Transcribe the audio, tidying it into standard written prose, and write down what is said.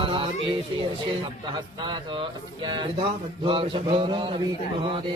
సప్తహస్తాసో అస్య. త్రిధా బద్ధో వృషభో రవీతి మహోదే.